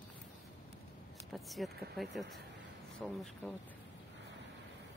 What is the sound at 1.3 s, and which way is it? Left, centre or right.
Speech, centre.